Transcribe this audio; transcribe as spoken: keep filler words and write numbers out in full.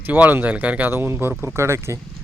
ती वाळून जाईल, कारण की आता ऊन भरपूर कडक आहे.